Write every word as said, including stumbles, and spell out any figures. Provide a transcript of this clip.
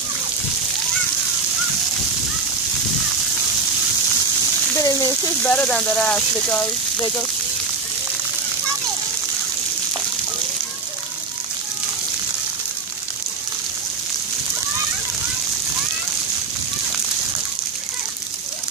Believe me, she's better than the rest because they just.